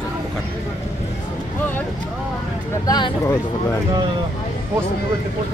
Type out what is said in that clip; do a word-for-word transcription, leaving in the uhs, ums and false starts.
Dobar dan. O, dobar dan.